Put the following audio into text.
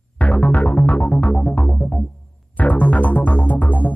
(no speech)